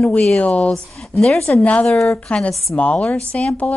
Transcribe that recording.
Wheels. And there's another kind of smaller sampler.